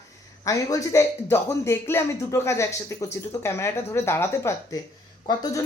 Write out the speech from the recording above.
আমি বলছি তাই যখন দেখলে আমি দুটো কাজ একসাথে করছি, একটু তো ক্যামেরাটা ধরে দাঁড়াতে পারতে। কতজন।